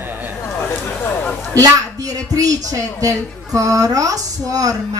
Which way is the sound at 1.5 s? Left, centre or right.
Right.